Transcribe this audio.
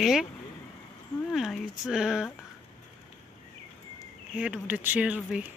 Ah, it's a head of the cherry.